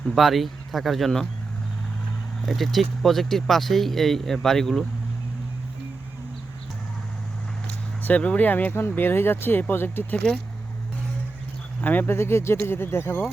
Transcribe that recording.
বাড়ি থাকার জন্য। এটি ঠিক প্রজেক্টটির পাশেই এই বাড়িগুলো। সো এভরিবডি, আমি এখন বের হয়ে যাচ্ছি এই প্রজেক্টটি থেকে। আমি আপনাদেরকে যেতে যেতে দেখাবো।